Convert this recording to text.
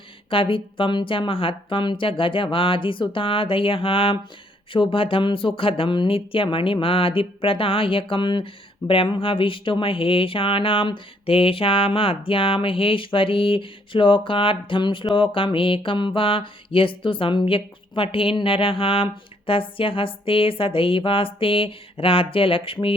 कवित्वं च महत्त्वं च गजवाजिसुतादयः। शुभदं सुखदं नित्यमणिमादिप्रदायकं। ब्रह्मविष्णुमहेशानां तेषामाद्या महेश्वरी। श्लोकार्धं श्लोकमेकं वा यस्तु सम्यक् पठेन्नरः। तस्य हस्ते सदैवास्ते राज्यलक्ष्मी।